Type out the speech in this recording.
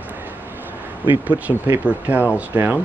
We put some paper towels down.